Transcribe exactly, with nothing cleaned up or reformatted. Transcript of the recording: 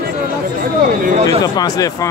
Que pensent les Français?